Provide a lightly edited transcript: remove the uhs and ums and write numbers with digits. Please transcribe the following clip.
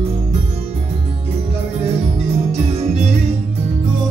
Ingabire ikindi.